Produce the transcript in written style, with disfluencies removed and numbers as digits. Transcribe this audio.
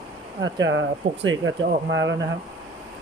อาจจะปลุกเสกอาจจะออกมาแล้วนะครับ